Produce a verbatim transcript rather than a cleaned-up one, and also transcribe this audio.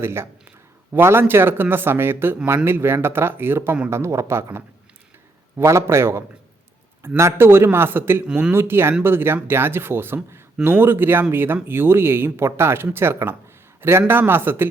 ഇല്ല. വളം ചേർക്കുന്ന സമയത്ത് മണ്ണിൽ വേണ്ടത്ര ഈർപ്പമുണ്ടെന്ന് ഉറപ്പാക്കണം. വളപ്രയോഗം: നട്ട് ഒരു മാസത്തിൽ മുന്നൂറ്റി അൻപത് ഗ്രാം രാജ്ഫോസും നൂറ് ഗ്രാം വീതം യൂറിയയും പൊട്ടാഷും ചേർക്കണം. രണ്ടാം മാസത്തിൽ.